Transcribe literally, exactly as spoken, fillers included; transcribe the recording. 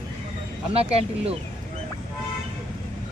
అన్నా క్యాంటీన్లు.